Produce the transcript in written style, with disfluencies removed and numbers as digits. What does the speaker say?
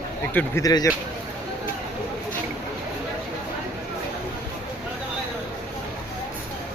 একটু ভিতরে যে।